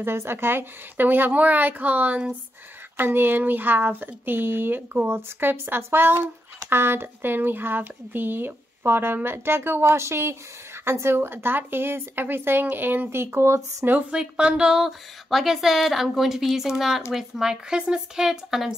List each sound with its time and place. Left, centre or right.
0.0 s speech: right
13.8 s speech: right
14.1 s speech: centre
14.9 s speech: centre